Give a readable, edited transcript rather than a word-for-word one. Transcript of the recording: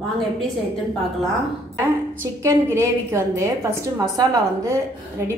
வாங்க எப்படி செய்யுதுன்னு பார்க்கலாம். சிக்கன் கிரேவிக்கு வந்து ஃபஸ்ட்டு மசாலா வந்து ரெடி.